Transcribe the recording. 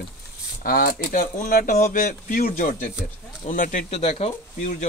আর এটার ওড়নাটা হবে পিওর জর্জেটের। ওড়নাটা একটু দেখাও, পিওর।